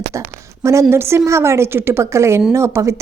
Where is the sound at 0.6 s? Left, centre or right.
Right.